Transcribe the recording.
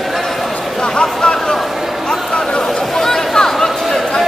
자, half guard, half guard. 그렇지.